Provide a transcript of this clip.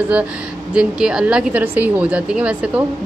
जिनके अल्लाह की तरफ से ही हो जाती हैं वैसे तो।